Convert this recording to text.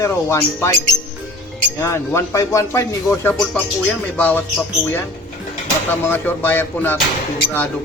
1.5. Yan, 1515, negotiable pa po yan, may bawas pa po yan. Basta mga sure buyer po natin, sigurado.